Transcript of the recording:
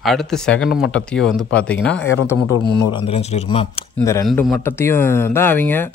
அடுத்து செகண்ட் மட்டத்தையும் வந்து பார்த்தீங்கன்னா 250 to 300 அந்த ரேஞ்சில் இருக்குமா. இந்த ரெண்டு மட்டத்தையும் தான் அவங்க.